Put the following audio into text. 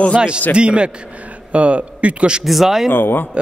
Значит, diýmek, üýtgeşik dizaýn. Hawa.